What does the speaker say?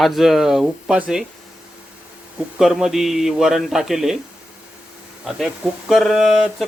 आज उपवास आहे. कुकरमध्ये वरण टाकेले. आता या कुकरचं.